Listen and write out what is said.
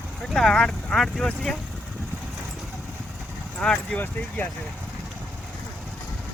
કેટલા 8 દિવસ થયા, 8 દિવસ થઈ ગયા છે.